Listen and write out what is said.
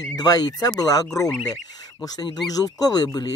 Два яйца было огромные. Может, они двухжелтковые были.